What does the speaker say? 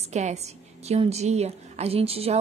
Esquece que um dia a gente já.